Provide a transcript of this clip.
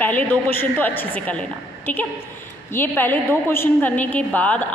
पहले दो क्वेश्चन तो अच्छे से कर लेना, ठीक है। ये पहले दो क्वेश्चन करने के बाद।